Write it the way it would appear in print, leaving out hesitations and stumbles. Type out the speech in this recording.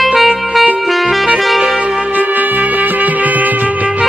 (no speech)